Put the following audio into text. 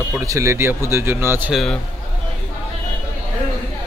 তারপর হচ্ছে লেডি আপুদের জন্য আছে।